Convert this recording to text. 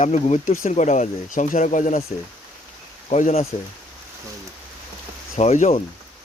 আপনি ঘুমিয়ে উঠছেন কয়টা বাজে? সংসারে কয়জন আছে? কয়জন আছে? ছয়জন।